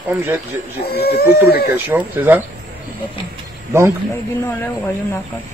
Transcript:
Comme je te pose trop de questions, c'est ça? Donc, Il dit non, le royaume là, quand